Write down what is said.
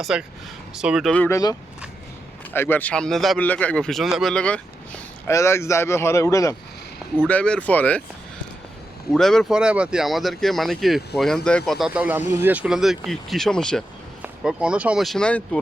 আছে, ছবি টবি উঠাইলো, একবার সামনে যাবে লোক, একবার পিছনে যাবে লোক, এক যাইবে হরে উঠাইলাম। উড়াইবের পরে আবার আমাদেরকে মানে কি ওইখান থেকে কথা তাহলে আমি জিজ্ঞেস করলাম যে কী কী সমস্যা, কোনো সমস্যা নাই।